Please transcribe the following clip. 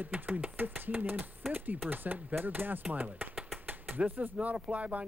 Between 15 and 50% better gas mileage. This is not a fly-by.